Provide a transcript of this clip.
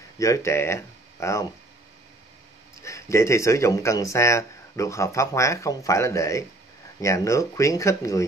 Giới trẻ, phải không? Vậy thì sử dụng cần sa được hợp pháp hóa không phải là để nhà nước khuyến khích người.